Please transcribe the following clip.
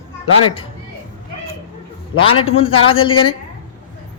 లోనెట్ లోనెట్ ముందు, తర్వాత వెళ్ది కానీ.